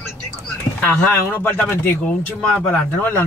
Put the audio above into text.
Ajá, en un apartamentico, un chin más para adelante, ¿no, verdad?